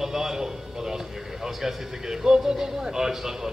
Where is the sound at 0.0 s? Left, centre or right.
Centre.